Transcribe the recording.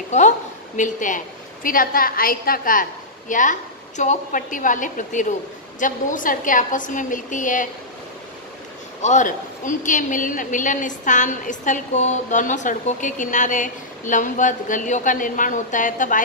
को मिलते हैं। फिर आता है आयताकार या चौक पट्टी वाले प्रतिरूप। जब दो सड़कें आपस में मिलती है और उनके मिलन स्थल को दोनों सड़कों के किनारे लंबवत गलियों का निर्माण होता है, तब।